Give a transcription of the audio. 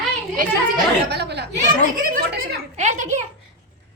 ಏ, ತೆಗಿ.